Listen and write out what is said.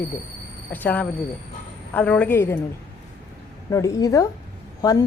ಅಷ್ಟು ಚೆನ್ನಾಗಿ ಬಂದಿದೆ. ಅದರೊಳಗೆ ಇದೆ ನೋಡಿ. ನೋಡಿ, ಇದು.